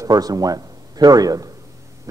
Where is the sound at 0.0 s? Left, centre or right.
Right.